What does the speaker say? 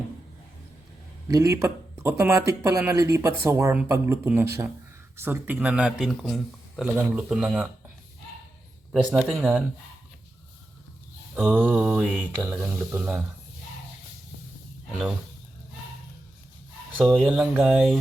Lilipat, automatic pala nalilipat sa warm pag luto na siya. So, tignan natin kung talagang luto na nga. Press natin yan. Uy, talagang luto na. Ano? So, yan lang guys.